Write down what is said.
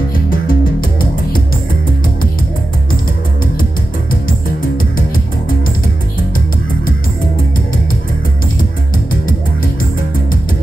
(no speech)